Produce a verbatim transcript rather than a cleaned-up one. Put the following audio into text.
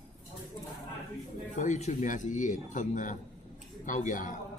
所以出名是伊的汤啊，够额。